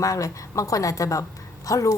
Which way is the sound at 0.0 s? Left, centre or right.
Left.